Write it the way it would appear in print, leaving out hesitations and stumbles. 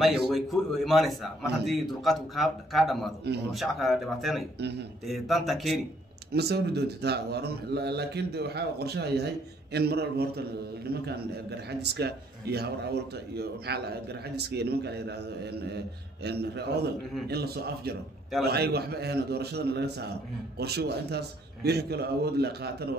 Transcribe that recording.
Maya, way imaanaysaa mar haddii dulqaadku kaa dhamaado oo shacabka dhibaateynayo, dee danta keeni. Ma sawri doontid, ha, waa run. Laakiin de waxaa qorshaha yahay in mar walba horta nimankan Garxajiska iyo Habar Awalta iyo maxaa Garxajiska iyo nimankan la yidhaahdo Ree Odol in lasoo afjaro oo ayaga waxba ahayn, doorashadana laga saaro. Qorshe waa intaas. Wixii kaloo awood la qaatana.